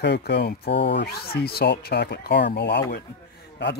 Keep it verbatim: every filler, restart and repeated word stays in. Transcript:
Cocoa and four sea salt chocolate caramel. I wouldn't. I'd